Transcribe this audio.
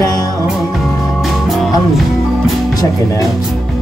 Down. I'm checking out.